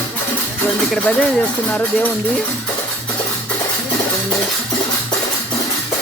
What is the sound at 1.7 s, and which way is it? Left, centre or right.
Speech, left.